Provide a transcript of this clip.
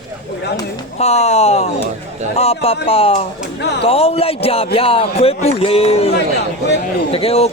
ဟာအာပပကောင်းလိုက်တာဗျာခွေးပုရေတကယ်ကို။